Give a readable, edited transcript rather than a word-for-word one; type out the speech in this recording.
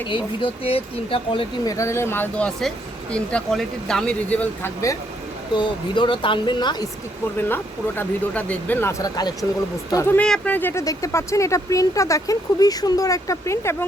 এই ভিডিওতে তিনটা কোয়ালিটি ম্যাটেরিয়ালের মাল দেওয়া আছে, তিনটা কোয়ালিটির দামই রিজনেবল থাকবে। তো ভিডিওটা টানবেন না, স্কিপ করবেন না, পুরোটা ভিডিওটা দেখবেন, না ছাড়া কালেকশনগুলো বুঝতে পারবেন। প্রথমেই আপনারা যেটা দেখতে পাচ্ছেন, এটা প্রিন্টটা দেখেন, খুবই সুন্দর একটা প্রিন্ট এবং